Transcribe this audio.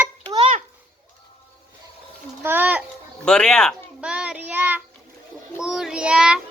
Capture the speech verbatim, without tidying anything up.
ब बऱ्या. बर्या पुऱ्या.